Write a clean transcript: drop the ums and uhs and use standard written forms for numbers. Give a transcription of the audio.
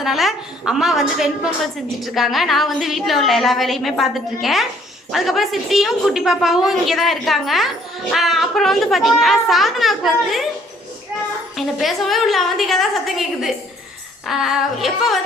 அதனால அம்மா வந்து வெண்பொங்கல் செஞ்சுட்டு இருக்காங்க. நான் வந்து வீட்டில் உள்ள எல்லா வேலையுமே பார்த்துட்டு இருக்கேன். அதுக்கப்புறம் சித்தியும் குட்டி பாப்பாவும் இங்கே தான் இருக்காங்க. அப்புறம் வந்து பார்த்திங்கன்னா சாதனாவுக்கு வந்து என்னை பேசவே உள்ள அவந்திக்கா தான் சத்தம் கேட்குது. எப்போ வந்து.